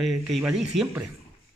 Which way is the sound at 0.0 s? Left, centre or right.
Centre.